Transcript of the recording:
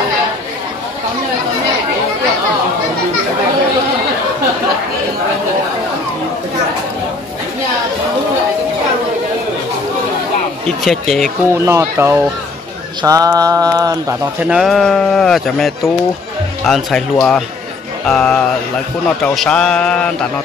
Ít xe chế cu nó trâu sáng đã nó thế nữa cho mẹ tu ăn xài lúa lại cu nó trâu sáng đã nó.